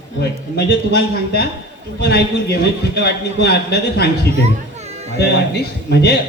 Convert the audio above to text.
होय, म्हणजे तुम्हाला सांगता, तू पण ऐकून घे, म्हणजे तुझ्या वाटणी कोण असलं तर सांगशील तरी. माझ्या वाटणीस? म्हणजे.